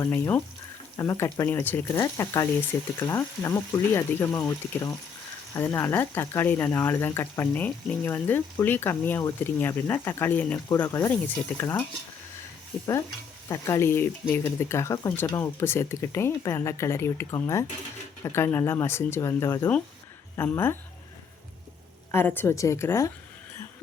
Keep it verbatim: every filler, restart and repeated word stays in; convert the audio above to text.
ஒன்றையும் நம்ம கட் பண்ணி வச்சுருக்கிற தக்காளியை சேர்த்துக்கலாம். நம்ம புளி அதிகமாக ஊற்றிக்கிறோம், அதனால் தக்காளி நான் நாலு தான் கட் பண்ணேன். நீங்கள் வந்து புளி கம்மியாக ஊற்றுறீங்க அப்படின்னா தக்காளி என்ன கூட கூட நீங்கள் சேர்த்துக்கலாம். இப்போ தக்காளி வேகிறதுக்காக கொஞ்சமாக உப்பு சேர்த்துக்கிட்டேன். இப்போ நல்லா கிளறி விட்டுக்கோங்க. தக்காளி நல்லா மசிஞ்சு வந்ததும் நம்ம அரைச்சி வச்சுருக்கிற.